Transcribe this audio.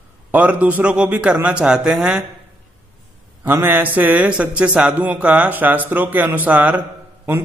और दूसरों को भी करना चाहते हैं। हमें ऐसे सच्चे साधुओं का शास्त्रों के अनुसार।